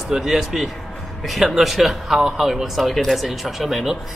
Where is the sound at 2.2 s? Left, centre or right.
Centre.